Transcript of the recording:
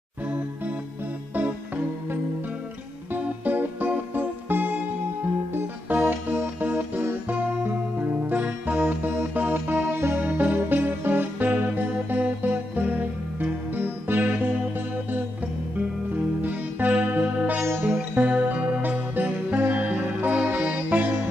(no speech)